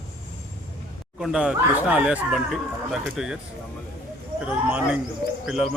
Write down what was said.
Konda Krishna alias Bunty, 32 years. ఈరోజు morning పిల్లల.